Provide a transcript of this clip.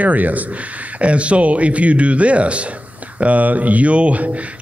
Areas. And so if you do this, you'll